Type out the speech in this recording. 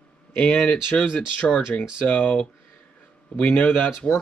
And it shows it's charging, so we know that's working.